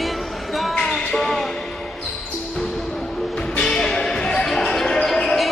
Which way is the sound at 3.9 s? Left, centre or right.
Centre.